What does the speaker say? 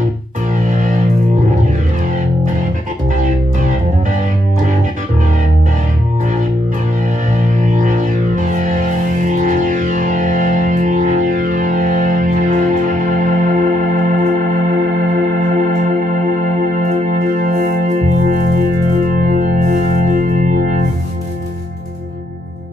(no speech)